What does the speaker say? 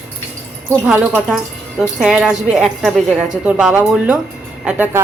খুব ভালো কথা। তো স্যার আসবে, 1টা বেজে গেছে। তোর বাবা বললো একটা।